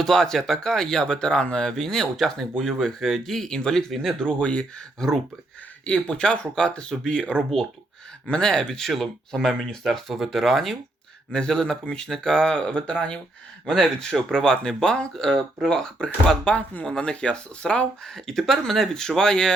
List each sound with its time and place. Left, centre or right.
0.0 s speech: centre
4.9 s speech: centre
5.8 s speech: left; by 10.8 s centre
11.3 s speech: centre
13.7 s speech: centre
18.1 s speech: centre